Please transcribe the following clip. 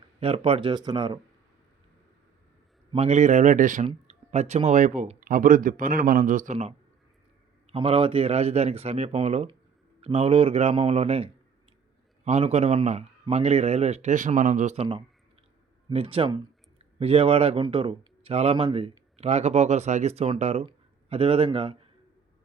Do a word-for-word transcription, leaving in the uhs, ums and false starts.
ఏర్పాటు చేస్తున్నారు. Mangalagiri railway station పశ్చిమ వైపు అభివృద్ధి పనులు మనం చూస్తున్నాం. అమరావతి రాజధానికి సమీపంలో నవులూరు గ్రామంలోనే ఆనుకొని ఉన్న మంగళగిరి రైల్వే స్టేషన్ మనం చూస్తున్నాం. నిత్యం విజయవాడ, గుంటూరు చాలామంది రాకపోకలు సాగిస్తూ ఉంటారు. అదేవిధంగా.